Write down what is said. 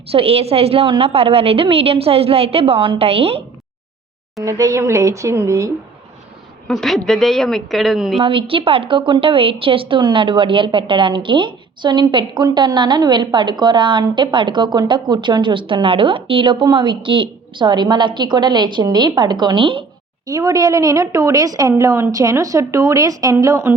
So ఏ సైజులో ఉన్నా పర్వాలేదు, మీడియం సైజులో అయితే బాగుంటాయి. చిన్న దెయ్యం లేచింది, పెద్ద దెయ్యం ఇక్కడ ఉంది. మా విక్కీ పడుకోకుండా వెయిట్ చేస్తూ ఉన్నాడు వడియాలు పెట్టడానికి. సో నేను పెట్టుకుంటున్నానా, నువ్వు వెళ్ళి పడుకోరా అంటే పడుకోకుండా కూర్చొని చూస్తున్నాడు. ఈలోపు మా విక్కీ, సారీ, మా లక్కీ కూడా లేచింది పడుకొని. ఈ వడియాలు నేను 2 డేస్ ఎండలో ఉంచాను. సో 2 డేస్ ఎండలో.